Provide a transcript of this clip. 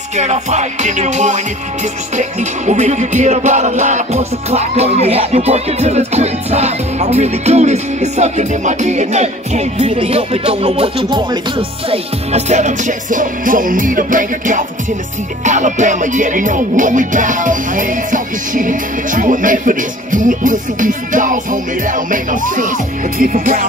Scared I fight anyone if you disrespect me, or if you get about a line, I punch the clock on you, have you working till it's quitting time. I really do this, it's something in my DNA. Can't really help it, don't know what you want me to say. I'm stacking checks up, don't need a bank account. From Tennessee to Alabama, yeah, they know what we got. I ain't talking shit, but you weren't made for this. You a pussy, you some dogs, homie, that don't make no sense. But get around.